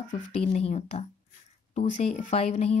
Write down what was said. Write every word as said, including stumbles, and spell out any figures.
Fifteen नहीं होता, to से फाइव नहीं।